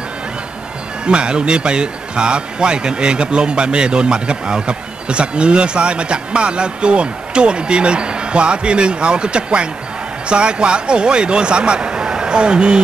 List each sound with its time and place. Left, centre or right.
1.0 s a man's voice: right